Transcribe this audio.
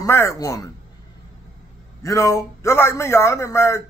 Married woman. You know, they're like me, y'all. I've been married.